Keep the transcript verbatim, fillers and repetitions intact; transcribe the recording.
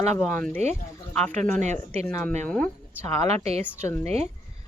బాగుంది. ఆఫ్టర్నూన్ తిన్నాం మేము, చాలా టేస్ట్ ఉంది.